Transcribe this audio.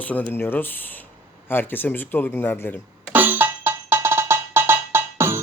Dinliyoruz. Herkese müzik dolu günler dilerim.